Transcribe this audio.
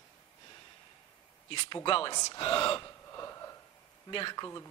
Испугалась. Мягко улыбнулась.